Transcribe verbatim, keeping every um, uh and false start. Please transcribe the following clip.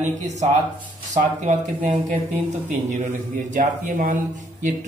कि सात, सात के बाद कितने अंक है? तीन, तो तीन जीरो लिख दिए। जातीय मान ये।